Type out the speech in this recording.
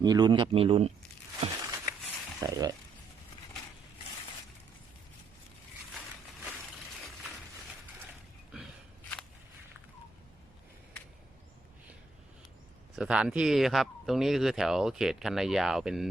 มีลุ้นครับมีลุ้น ใส่ไว้ สถานที่ครับ ตรงนี้คือแถวเขตคันนายาวเป็น